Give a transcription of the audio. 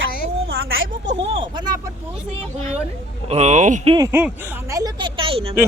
ปูหมองไหนบ่ฮู้ เพิ่นว่าเพิ่นปูสี่ผืน เอ้า หมองไหนหรือใกล้ๆ นั่น